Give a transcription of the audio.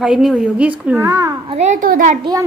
सफाई नहीं हुई होगी स्कूल में। हाँ, अरे तो डांट दिया।